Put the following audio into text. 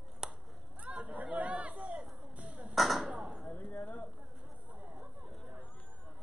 Hey, leave that up.